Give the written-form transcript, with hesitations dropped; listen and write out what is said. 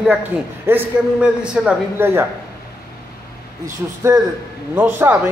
Aquí, es que a mí me dice la Biblia allá. Y si usted no sabe,